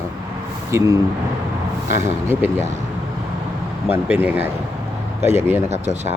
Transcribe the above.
กิน อาหารให้เป็นยา มันเป็นยังไง ก็อย่างนี้นะครับเช้า